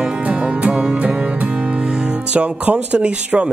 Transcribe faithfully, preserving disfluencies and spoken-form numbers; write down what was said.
So I'm constantly strumming.